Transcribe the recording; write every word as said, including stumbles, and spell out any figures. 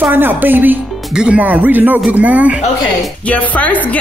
Find out, baby. Google Mom, read the note, Google Mom. Okay, your first